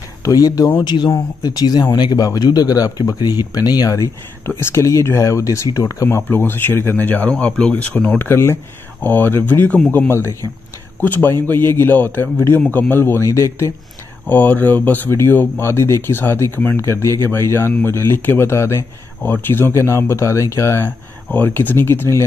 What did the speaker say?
तो ये दोनों चीज़ें होने के बावजूद अगर आपकी बकरी हीट पे नहीं आ रही तो इसके लिए जो है वो देसी टोटका मैं आप लोगों से शेयर करने जा रहा हूँ। आप लोग इसको नोट कर लें और वीडियो को मुकम्मल देखें। कुछ भाइयों का ये गिला होता है, वीडियो मुकम्मल वो नहीं देखते और बस वीडियो आधी देखी साथ ही कमेंट कर दिया कि भाईजान मुझे लिख के बता दें और चीज़ों के नाम बता दें क्या है और कितनी कितनी।